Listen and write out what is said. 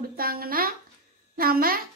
கொடுத்தாங்கன்னா நாம.